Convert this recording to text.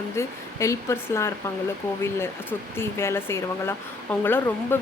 வந்து ஹெல்ப்பர்ஸ்லாம் இருப்பாங்கள்ல, கோவிலில் சுற்றி வேலை செய்கிறவங்களாம், அவங்களாம் ரொம்ப.